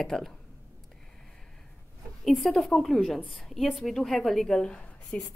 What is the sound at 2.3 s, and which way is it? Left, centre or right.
A woman's voice, centre.